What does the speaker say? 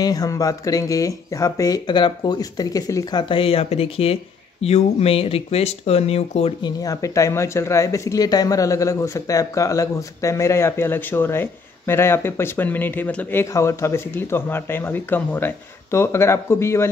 हम बात करेंगे यहाँ पे अगर आपको इस तरीके से लिखा आता है, यहाँ पे देखिए you may request a new code in, यहाँ पे टाइमर चल रहा है। बेसिकली टाइमर अलग अलग हो सकता है, आपका अलग हो सकता है, मेरा यहाँ पे अलग शो हो रहा है, मेरा यहाँ पे 55 मिनट है, मतलब एक आवर था बेसिकली, तो हमारा टाइम अभी कम हो रहा है। तो अगर आपको भी ये वाली